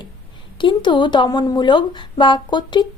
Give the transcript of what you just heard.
কিন্তু দমনমূলক বা কর্তৃত্ব।